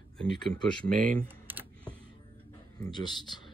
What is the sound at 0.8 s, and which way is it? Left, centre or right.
Speech, right.